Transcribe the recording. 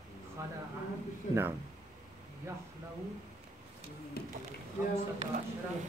خلع. نعم. يخلع 15.